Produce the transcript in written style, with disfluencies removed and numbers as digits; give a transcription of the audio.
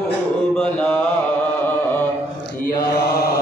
بلا یا۔